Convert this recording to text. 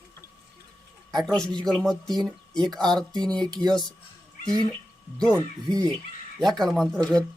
ॲट्रॉसिटीची कलम 3(1)(r), 3(1)(s), 3(2)(va) या कलमांतर्गत.